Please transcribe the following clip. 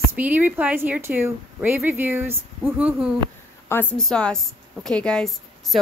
Speedy replies here too. Rave reviews. Woohoo-hoo. Awesome sauce. Okay, guys.